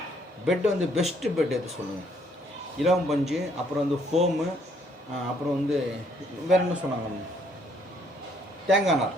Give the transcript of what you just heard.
Bed வந்து best bed எது சொல்லுங்கள்? இலவம் பஞ்சு, அப்புறம் வந்து ஃபோமு, அப்புறம் வந்து வேறு என்ன சொன்னாங்க? தேங்காய் நார்.